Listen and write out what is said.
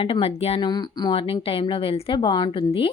అంటే మధ్యాహ్నం మార్నింగ్ టైంలో వెళ్తే బాగుంటుంది.